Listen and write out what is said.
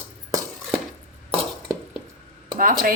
బాగా ఫ్రై.